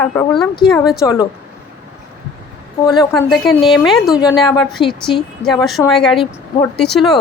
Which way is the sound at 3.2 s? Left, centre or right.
Centre.